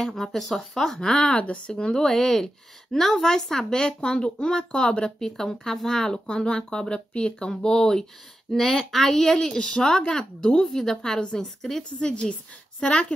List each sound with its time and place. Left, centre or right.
0.0 s a woman's voice: centre
1.3 s speech: left
1.7 s a woman's voice: centre
5.2 s a woman's voice: centre
8.5 s a woman's voice: centre
12.0 s a woman's voice: left